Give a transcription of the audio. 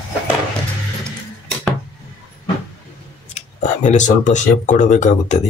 ಆಮೇಲೆ ಸ್ವಲ್ಪ ಶೇಪ್ ಕೊಡಬೇಕಾಗುತ್ತದೆ.